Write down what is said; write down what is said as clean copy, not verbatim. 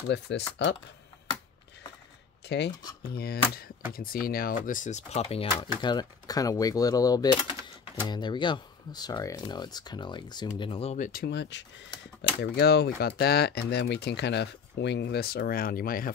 Lift this up. Okay, and you can see now this is popping out. You gotta kind of wiggle it a little bit, and there we go. Sorry, I know it's kind of like zoomed in a little bit too much, but there we go. We got that, and then we can kind of wing this around. You might have